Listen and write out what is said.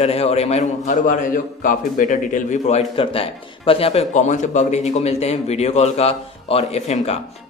है और MI room हर बार है जो काफ़ी बेटर डिटेल भी प्रोवाइड करता है। बस यहाँ पे कॉमन से बग देखने को मिलते हैं वीडियो कॉल का और FM का।